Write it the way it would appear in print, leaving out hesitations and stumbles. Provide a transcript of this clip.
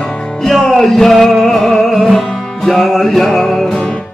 Ja, ja, ja, ja.